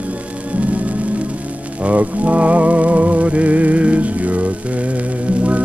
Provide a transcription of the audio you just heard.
A cloud is your bed.